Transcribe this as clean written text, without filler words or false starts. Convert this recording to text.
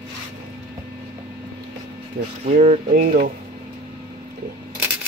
This weird angle. Okay.